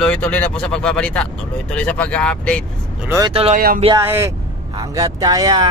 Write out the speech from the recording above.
Tuloy-tuloy na po sa pagbabalita, tuloy-tuloy sa pag-update, tuloy-tuloy ang biyahe hanggat kaya.